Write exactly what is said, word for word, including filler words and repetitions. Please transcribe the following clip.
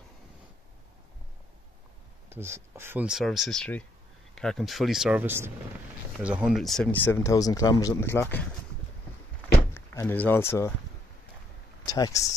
There's a full service history. Car comes fully serviced. There's a hundred seventy-seven thousand kilometers on the clock, and there's also taxed.